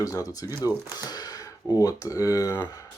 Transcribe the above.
Зняти це відео. От.